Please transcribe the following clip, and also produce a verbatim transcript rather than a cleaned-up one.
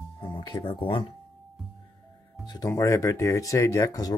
And we'll keep her going. So don't worry about the outside yet, because we're